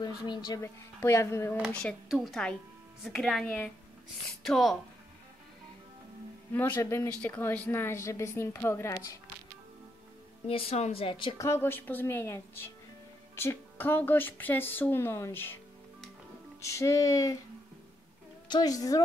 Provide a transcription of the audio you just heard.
Zmienić, żeby pojawiło mi się tutaj zgranie 100. Może bym jeszcze kogoś znaleźć, żeby z nim pograć. Nie sądzę. Czy kogoś pozmieniać? Czy kogoś przesunąć? Czy coś zrobić?